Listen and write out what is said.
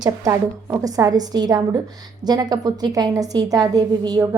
చెప్తాడు. ఒకసారి శ్రీరాముడు జనకపుత్రికైన సీతాదేవి వియోగం.